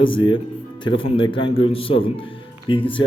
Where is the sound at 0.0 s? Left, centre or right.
Left.